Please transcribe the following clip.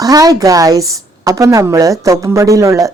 hi guys, അപ്പം നമ്മൾ തോപ്പുംപടിയിലുള്ള